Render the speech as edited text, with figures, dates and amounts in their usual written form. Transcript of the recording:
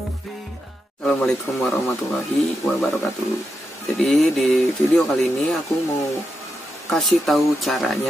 Assalamualaikum warahmatullahi wabarakatuh. Jadi di video kali ini aku mau kasih tahu caranya.